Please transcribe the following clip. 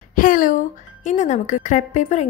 Hello, ഇന്ന് നമുക്ക് crepe paper.